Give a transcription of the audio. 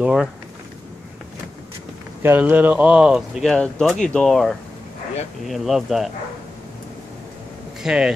Door. Got a little, oh, you got a doggy door. Yep. You love that. Okay.